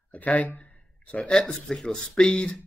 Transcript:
Okay, so at this particular speed,